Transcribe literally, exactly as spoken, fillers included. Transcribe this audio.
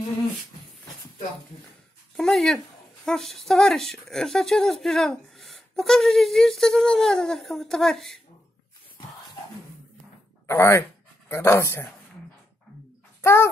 Командир, товарищ, зачем нас сбежал? Ну как же здесь это надо, товарищ? Давай, готовься. Как?